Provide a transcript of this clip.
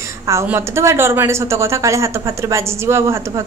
ଆଉ ମୋତେ ତ ଭାରି ଡର ମାଡ଼େ ସତ କଥା, କାଳେ ହାତ ଫାତରେ ବାଜିଯିବ ଆଉ ହାତ ଫାତ।